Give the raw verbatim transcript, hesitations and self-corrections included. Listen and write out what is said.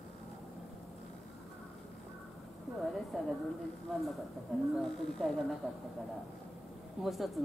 今日はレッサーが全然つまんなかったからさ、取り替えがなかったから、もう一つ。